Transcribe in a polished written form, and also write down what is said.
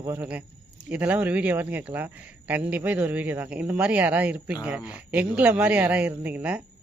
போகிறோங்க. இதெல்லாம் ஒரு வீடியோவான்னு கேட்கலாம். கண்டிப்பாக இது ஒரு வீடியோ தாங்க. இந்த மாதிரி யாராவது இருப்பீங்க, எங்களை மாதிரி யாராவது இருந்தீங்கன்னா.